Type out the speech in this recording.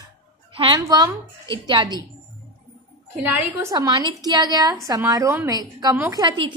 हेमवम इत्यादि खिलाड़ी को सम्मानित किया गया। समारोह में का मुख्य अतिथि।